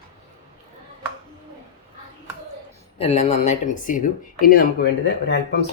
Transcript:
എല്ലാം നന്നായിട്ട് മിക്സ് ചെയ്തു. ഇനി നമുക്ക് വേണ്ടത് ഒരല്പം.